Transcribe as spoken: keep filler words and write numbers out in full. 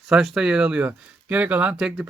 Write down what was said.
Saçta yer alıyor. Geri kalan tekli.